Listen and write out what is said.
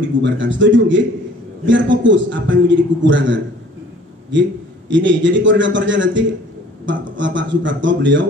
Dibubarkan. Setuju nggih? Biar fokus apa yang menjadi kekurangan. Nggih. Ini jadi koordinatornya nanti Pak Suprapto, beliau.